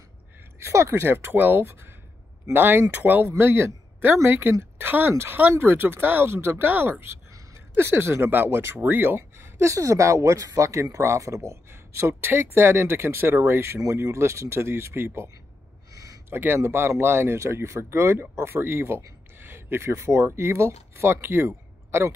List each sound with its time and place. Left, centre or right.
0.6 s speech: right
15.9 s a sound: right
16.3 s speech: right